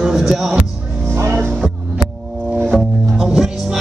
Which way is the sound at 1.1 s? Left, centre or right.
Right.